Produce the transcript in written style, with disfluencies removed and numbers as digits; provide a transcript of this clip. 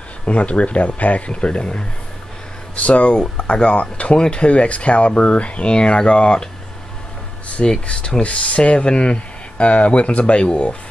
I'm going to have to rip it out of the pack and put it in there. So I got 22 Excalibur, and I got 6, 27 Weapons of Beowulf.